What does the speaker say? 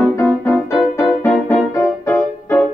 (no speech)